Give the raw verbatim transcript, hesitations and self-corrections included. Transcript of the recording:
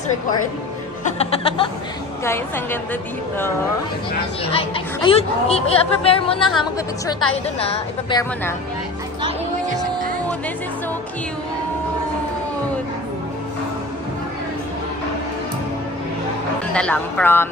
Record. Guys, ang ganda dito. Ayun, i- i- prepare mo na ha. Magpe-picture tayo dun ha. I-prepare mo na. Oh, this is so cute. Ganda lang, promise.